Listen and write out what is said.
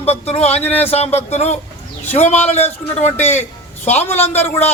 భక్తులు, ఆంజనేయ స్వామి భక్తులు, శివమాలలు వేసుకున్నటువంటి స్వాములందరూ కూడా.